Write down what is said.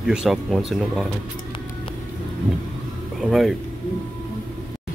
Yourself once in a while. All right.